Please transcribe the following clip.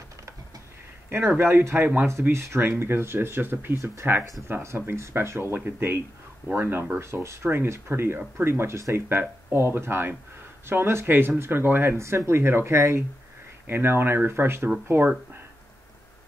And our value type wants to be string because it's just a piece of text. It's not something special like a date or a number. So string is pretty much a safe bet all the time. So in this case, I'm just going to go ahead and simply hit OK. And now when I refresh the report,